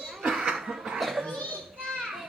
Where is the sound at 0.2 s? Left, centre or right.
Centre.